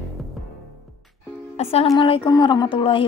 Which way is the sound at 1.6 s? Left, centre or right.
Left.